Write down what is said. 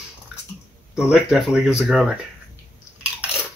The lick definitely gives the garlic.